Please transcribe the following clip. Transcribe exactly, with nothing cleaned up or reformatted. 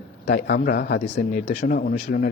তাই আমরা হাদিসের নির্দেশনা অনুশীলনের।